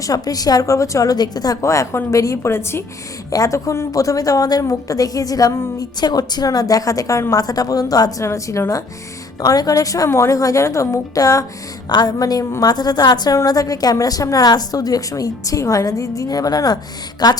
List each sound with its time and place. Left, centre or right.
0.0 s a woman's voice: left
1.6 s a woman's voice: left
2.0 s a woman's voice: left
2.4 s a woman's voice: left
3.2 s a woman's voice: left
8.2 s a woman's voice: left
9.4 s a woman's voice: left
10.1 s a woman's voice: left
11.2 s a woman's voice: left
12.2 s a woman's voice: left
12.5 s a woman's voice: left